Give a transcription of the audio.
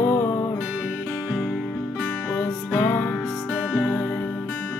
Glory was lost that night.